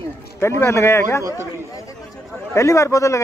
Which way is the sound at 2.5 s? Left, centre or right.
Left.